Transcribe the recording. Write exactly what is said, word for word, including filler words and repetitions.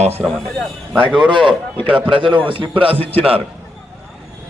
అవసరం ఉంది. నాకెవరో ఇక్కడ ప్రజలు స్లిప్ రాసి ఇచ్చినారు.